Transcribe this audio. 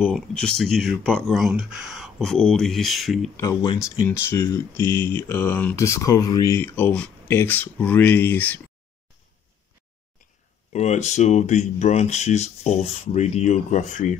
But just to give you a background of all the history that went into the discovery of X-rays. Alright, so the branches of radiography.